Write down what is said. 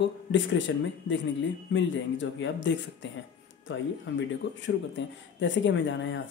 Description में देखने के लिए मिल जाएंगी, जो कि आप देख सकते हैं। तो आइए हम वीडियो को शुरू करते हैं। जैसे कि हमें जाना है यहाँ।